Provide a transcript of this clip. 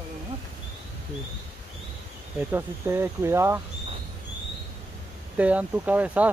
Sí. Esto si te descuidas, te dan tu cabezazo.